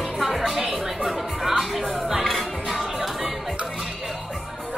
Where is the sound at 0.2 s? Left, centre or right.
Centre.